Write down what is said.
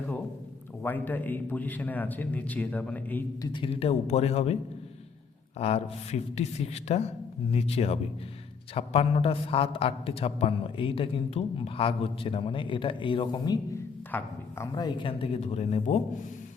দেখো, ওয়াইটা এই পজিশনে আছে নিচে, তার মানে 83টা উপরে হবে আর 56টা নিচে হবে। 56টা 7 8টে 56, এইটা কিন্তু ভাগ হচ্ছে না, মানে এটা এইরকমই থাকবে। আমরা এইখান থেকে ধরে নেব।